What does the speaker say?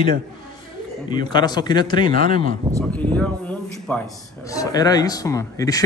E o cara só queria treinar, né, mano? Só queria um mundo de paz. Era isso, mano. Ele